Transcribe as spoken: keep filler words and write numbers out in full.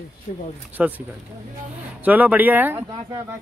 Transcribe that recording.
सत श्री अकाल। चलो बढ़िया है।